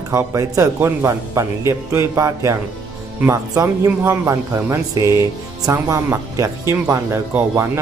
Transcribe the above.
ၶဝ်ပႆၸႂ်ႉၵူၼ်းဝၢၼ်ႈပၼ်ႇလဵပ်ႈတူၺ်းပႃးထႅင်ႈ မၢၵ်ႇၸွမ်းႁိမ်းႁွမ်းဝၢၼ်ႈၽႂ်မၼ်းသေ သင်ဝႃႈမၢၵ်ႇတႅၵ်ႇႁိမ်းဝၢၼ်ႈလႂ်ၵေႃႈ ဝၢၼ်ႈၼၼ်ႉ